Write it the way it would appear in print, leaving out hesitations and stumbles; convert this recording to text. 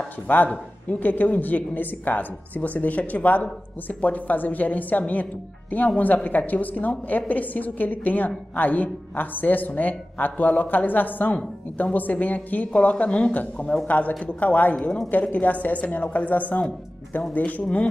Ativado. E o que que eu indico nesse caso? Se você deixa ativado, você pode fazer o gerenciamento. Tem alguns aplicativos que não é preciso que ele tenha aí acesso, né, à tua localização. Então você vem aqui e coloca nunca, como é o caso aqui do Kwai. Eu não quero que ele acesse a minha localização, então deixo nunca.